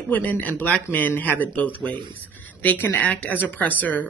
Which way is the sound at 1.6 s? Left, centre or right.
Left.